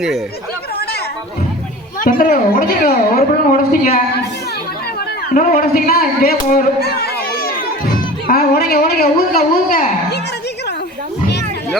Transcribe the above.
சந்திரு உடைச்சிங்க, ஒரு பலூன் உடைச்சிட்டீங்க. இன்னொரு உடைச்சிங்கன்னா game over. உடைங்க உடைங்க, ஊதுங்க ஊதுங்க.